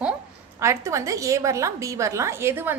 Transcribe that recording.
அடுத்து வந்து ஏ வரலாம், பி வரலாம். எது வந்து